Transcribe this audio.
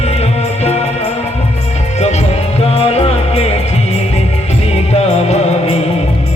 শকুন্তলাকে চিনে দিতাম আমি।